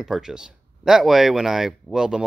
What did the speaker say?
purchase. That way, when I weld them